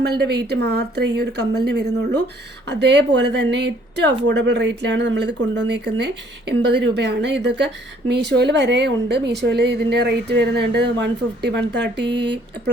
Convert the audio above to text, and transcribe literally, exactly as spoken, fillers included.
കമ്മലിന്റെ wait മാത്രമേ ഈ ഒരു കമ്മലിന് വരുന്നുള്ളൂ. അതേപോലെ തന്നെ ഏറ്റവും അഫോർഡബിൾ റേറ്റിലാണ് നമ്മളിത് കൊണ്ടുവന്നേക്കുന്നത്. എൺപത് രൂപയാണ്. ഇതൊക്കെ മീഷോയിൽ വരെ ഉണ്ട്. മീഷോയിൽ ഇതിന്റെ റേറ്റ് വരുന്നുണ്ട് one fifty, one thirty.